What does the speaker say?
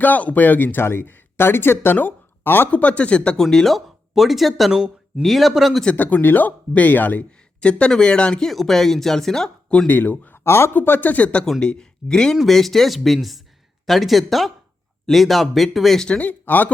ఉపయోగించాలి. తడి చెత్తను ఆకుపచ్చ చెత్త కుండీలో, పొడి చెత్తను నీలపు రంగు చెత్త కుండీలో వేయాలి. చెత్తను వేయడానికి ఉపయోగించాల్సిన కుండీలు: ఆకుపచ్చ చెత్త కుండీ, green wastage bins. తడి చెత్త లేదా వెట్ వేస్ట్ని.